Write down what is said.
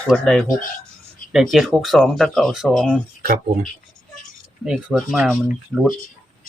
สวดได้6ได้762แต่92 ครับผม เลขสวดมามันหลุด